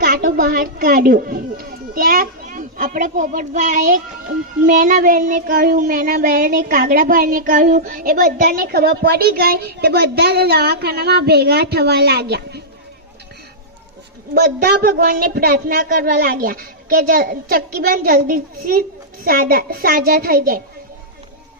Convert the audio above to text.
કાંટો બહાર કાઢ્યો. ત્યાં આપણે પોપટભાઈએ મેનાબેનને કહ્યું, મેનાબેને કાગડાભાઈને કહ્યું. એ બધાને ખબર પડી ગઈ. તે બધા દવાખાનામાં ભેગા થવા લાગ્યા. બધા ભગવાનને પ્રાર્થના કરવા લાગ્યા કે ચક્કીબેન જલ્દીથી સાજા થઈ જાય.